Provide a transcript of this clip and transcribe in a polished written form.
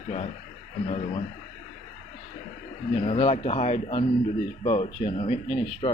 Got another one. You know, they like to hide under these boats, you know, any structure.